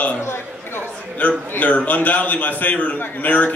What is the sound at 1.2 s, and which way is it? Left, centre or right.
A man's voice, left.